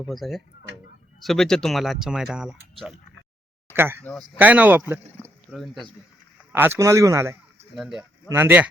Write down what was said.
होता काय? हो. शुभेच्छा तुम्हाला आजच्या मैदानाला. चालेल. काय? नमस्कार. काय नाव आपलं? प्रवीण कसबे. आज कुणाला घेऊन आलाय? नंद्या. नांद्या.